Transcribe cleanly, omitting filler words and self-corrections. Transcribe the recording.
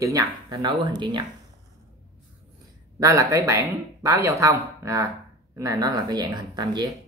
Chữ nhật, ta nối với hình chữ nhật. Đây là cái bảng báo giao thông, cái này nó là cái dạng hình tam giác.